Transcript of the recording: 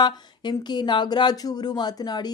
MK Nagaraju ಅವರು ಮಾತನಾಡಿ.